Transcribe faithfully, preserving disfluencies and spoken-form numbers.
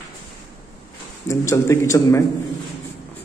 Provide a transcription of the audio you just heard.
Then चलते kitchen में।